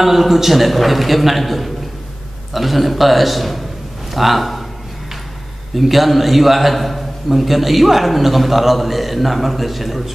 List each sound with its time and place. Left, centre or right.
0.0 s a man's voice: centre
5.8 s a man's voice: centre